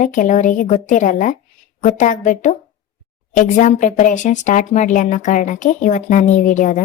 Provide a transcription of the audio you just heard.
ಕೆಲವರಿಗೆ ಗೊತ್ತಿರಲ್ಲ. ಗೊತ್ತಾಗ್ಬಿಟ್ಟು exam preparation start ಮಾಡಲಿ ಅನ್ನೋ ಕಾರಣಕ್ಕೆ ಇವತ್ತು ನಾನು ಈ ವಿಡಿಯೋದ.